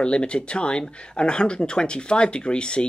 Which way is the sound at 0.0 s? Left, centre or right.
Left.